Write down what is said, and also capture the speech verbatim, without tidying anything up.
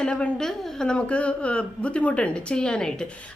ചിലവുണ്ട്, നമുക്ക് ബുദ്ധിമുട്ടുണ്ട് ചെയ്യാനായിട്ട്.